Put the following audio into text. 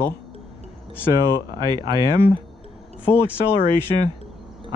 So I am full acceleration.